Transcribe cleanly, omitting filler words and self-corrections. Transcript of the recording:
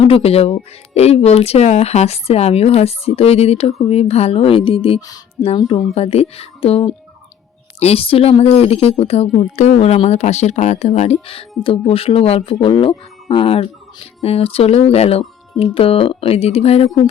ঢুকে যাব, এই বলছে আর হাসছে, আমিও হাসছি। তো ওই দিদিটা খুবই ভালো, ওই দিদি নাম টুম্পাদি। তো এসছিলো আমাদের এদিকে কোথাও ঘুরতে, ওর আমাদের পাশের পাড়াতে বাড়ি। তো বসলো, গল্প করলো আর চলেও গেল। তো ওই দিদিভাইরা খুব।